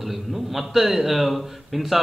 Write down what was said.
இருந்தும் மற்ற மின்சார.